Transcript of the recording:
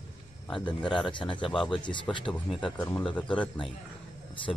धनगर आरक्षणाच्या बाबतची स्पष्ट भूमिका करमरकर करत नाही.